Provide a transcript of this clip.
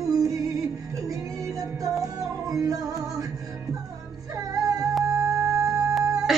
우리 네가 떠올라 밤새.